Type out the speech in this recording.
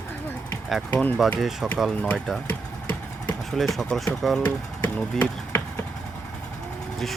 এখন বাজে সকাল 9টা। আসলে সকাল সকাল নদীর দৃশ্য।